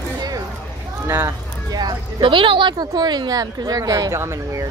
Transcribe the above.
Nah. Yeah. But we don't like recording them because they're gay. Dumb and weird.